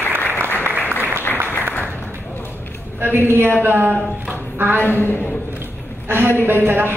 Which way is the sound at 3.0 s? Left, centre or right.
Right.